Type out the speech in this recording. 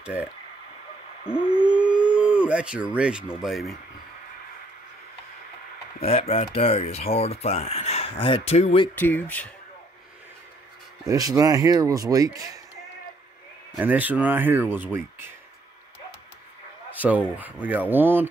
That. Ooh, that's your original, baby. That right there is hard to find. I had two weak tubes. This one right here was weak. And this one right here was weak. So we got 1,